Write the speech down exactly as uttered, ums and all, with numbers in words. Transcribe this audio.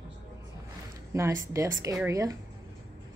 Nice desk area.